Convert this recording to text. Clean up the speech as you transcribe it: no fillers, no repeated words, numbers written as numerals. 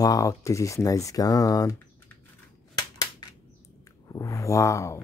Wow, this is nice gun. Wow.